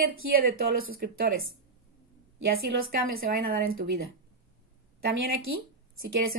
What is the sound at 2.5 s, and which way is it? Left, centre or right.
Speech, right.